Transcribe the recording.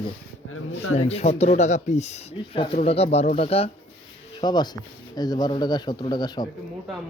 দেখেন 17 টাকা পিস, 17 টাকা, 12 টাকা সব আছে। এই যে 12 টাকা, 17 টাকা সব।